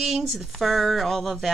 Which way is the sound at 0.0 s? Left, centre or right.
Centre.